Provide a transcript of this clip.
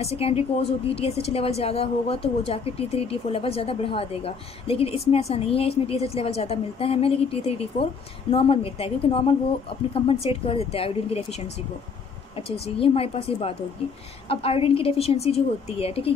Secondary cause होगी, TSH level ज़्यादा होगा तो वो जाके T3 T4 level ज़्यादा बढ़ा देगा। लेकिन इसमें ऐसा नहीं है, इसमें TSH level ज़्यादा मिलता है हमें, लेकिन T3 T4 normal मिलता है, क्योंकि नॉर्मल वो अपने कंपनसेट कर देता है आयोडीन की डेफिशिएंसी को। अच्छा जी, ये हमारे पास ये बात होगी। अब आयोडीन की डेफिशिएंसी जो होती है, ठीक है।